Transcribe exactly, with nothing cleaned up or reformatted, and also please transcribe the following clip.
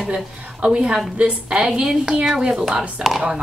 Oh, we have this egg in here. We have a lot of stuff going on.